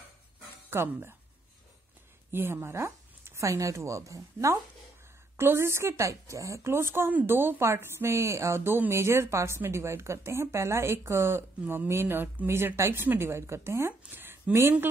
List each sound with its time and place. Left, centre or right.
0.7 s speech: right
2.3 s a woman's voice: right
11.6 s a woman's voice: right